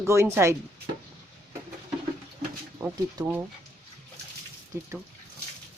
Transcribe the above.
Go inside. Oh, tito mo. Tito.